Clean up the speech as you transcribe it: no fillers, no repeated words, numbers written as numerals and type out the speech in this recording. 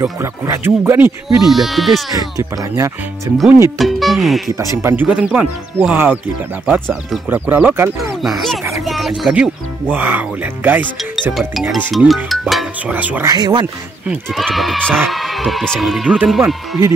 Kura-kura juga nih. Widih, lihat tuh guys, kepalanya sembunyi tuh. Kita simpan juga teman-teman. Wow, kita dapat satu kura-kura lokal. Nah, sekarang kita lanjut lagi yuk. Wow, lihat guys, sepertinya di sini banyak suara-suara hewan. Kita coba periksa toples yang ini dulu teman-teman. Widih.